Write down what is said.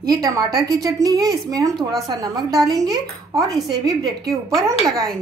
ये टमाटर की चटनी है, इसमें हम थोड़ा सा नमक डालेंगे और इसे भी ब्रेड के ऊपर हम लगाएंगे।